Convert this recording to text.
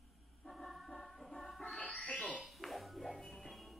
Pickle.